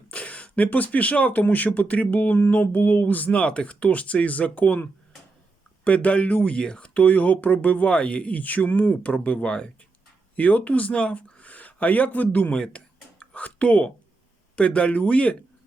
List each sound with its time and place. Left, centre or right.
0.1 s speech: left
3.4 s speech: left
12.5 s a sound: centre
14.5 s speech: left